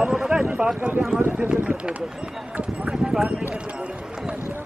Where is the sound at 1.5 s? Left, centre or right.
Right.